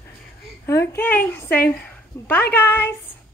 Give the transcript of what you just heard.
Okay, so bye guys.